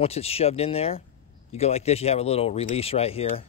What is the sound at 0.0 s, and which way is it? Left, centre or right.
Speech, centre.